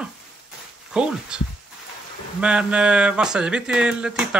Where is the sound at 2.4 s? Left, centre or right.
Centre.